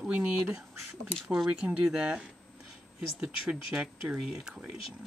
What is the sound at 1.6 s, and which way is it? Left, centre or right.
Speech, centre.